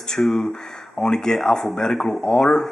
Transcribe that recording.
To only get alphabetical order.